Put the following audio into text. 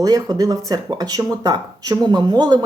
Коли я ходила в церкву. А чому так? Чому ми молимося?